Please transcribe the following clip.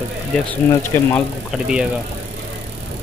देख सकते के माल को खरीदिएगा।